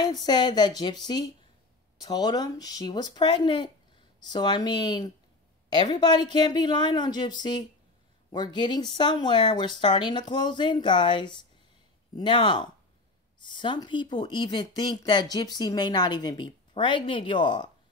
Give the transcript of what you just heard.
Said that Gypsy told him she was pregnant. So, I mean, everybody can't be lying on Gypsy. We're getting somewhere. We're starting to close in, guys. Now, some people even think that Gypsy may not even be pregnant, y'all.